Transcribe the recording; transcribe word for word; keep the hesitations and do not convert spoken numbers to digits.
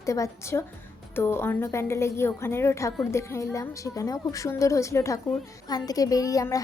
দেখতে পাচ্ছ। তো অন্য প্যান্ডেলে গিয়ে ওখানেরও ঠাকুর দেখে নিলাম, সেখানেও খুব সুন্দর হয়েছিল ঠাকুর। ওখান থেকে বেরিয়ে আমরা।